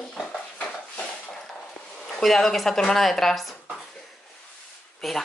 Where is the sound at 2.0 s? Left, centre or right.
Centre.